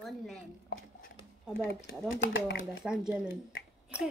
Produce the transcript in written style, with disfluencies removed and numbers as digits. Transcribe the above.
One. I beg, I don't think they will understand German.